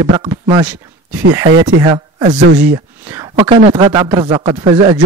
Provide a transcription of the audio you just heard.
برقم 12 في حياتها الزوجية. وكانت غادة عبد الرزاق قد فاجأت.